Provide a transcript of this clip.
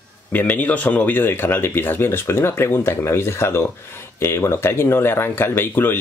Bienvenidos a un nuevo vídeo del canal de Piezas. Bien, respondí una pregunta que me habéis dejado, bueno, que alguien no le arranca el vehículo.